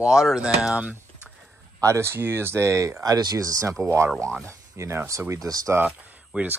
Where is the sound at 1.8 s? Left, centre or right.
Right.